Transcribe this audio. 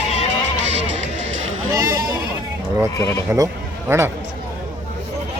42. Hello ಅಣ್ಣ.